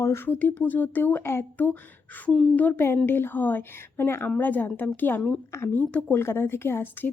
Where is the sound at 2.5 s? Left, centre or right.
Left.